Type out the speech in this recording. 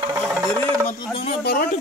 ढेरे मतलब दोनों बरोबर।